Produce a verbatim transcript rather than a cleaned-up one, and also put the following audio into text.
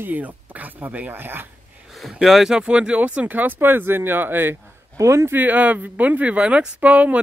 Hier noch Kasperbenger, ja. Ja, ich habe vorhin auch so einen Kasper gesehen, ja, ey. Bunt wie, äh, bunt wie Weihnachtsbaum.